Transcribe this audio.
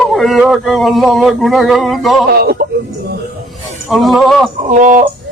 আল্লাহ, আমরা গুনাহগার দাও আল্লাহ। আল্লাহ।